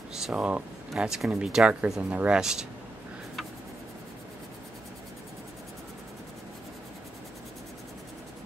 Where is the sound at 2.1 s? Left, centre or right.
Centre.